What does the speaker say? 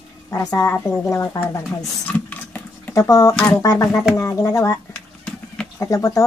Para sa ating ginawang power bank, guys. Ito po ang power bank natin na ginagawa. Tatlo po to.